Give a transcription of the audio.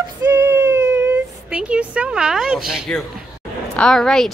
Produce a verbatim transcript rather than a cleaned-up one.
Oopsies! Thank you so much. Oh, thank you. All right.